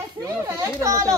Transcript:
Que uno se tira, no te